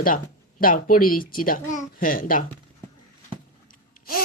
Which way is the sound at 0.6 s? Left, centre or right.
Left.